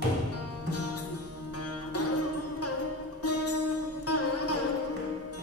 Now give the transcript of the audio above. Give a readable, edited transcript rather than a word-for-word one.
(no speech)